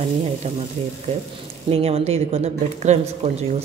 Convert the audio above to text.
தண்ணி ஐட்டம் மாதிரி இருக்குது. நீங்கள் வந்து இதுக்கு வந்து பிரெட் க்ரம்ஸ் கொஞ்சம் யூஸ்.